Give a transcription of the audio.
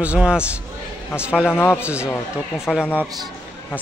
Umas Phalaenopsis, ó. Tô com Phalaenopsis.